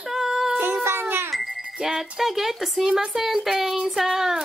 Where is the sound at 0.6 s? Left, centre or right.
Right.